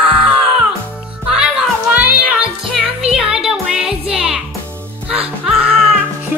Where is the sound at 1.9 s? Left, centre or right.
Right.